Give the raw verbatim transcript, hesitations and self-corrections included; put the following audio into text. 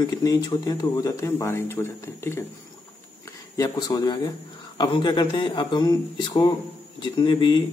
कितने इंच होते हैं, तो हो जाते हैं बारह इंच हो जाते हैं, ठीक है। ये आपको समझ में आ गया। अब हम क्या करते हैं, अब हम इसको जितने भी।